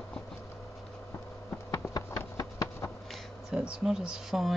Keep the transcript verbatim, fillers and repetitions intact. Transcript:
So it's not as fine.